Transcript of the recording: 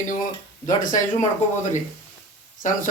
ನೀವು ದೊಡ್ಡ ಸೈಜು ಮಾಡ್ಕೋಬೋದು ರೀ, ಸಣ್ಣ.